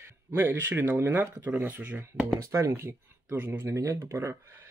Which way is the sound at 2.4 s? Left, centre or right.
Right.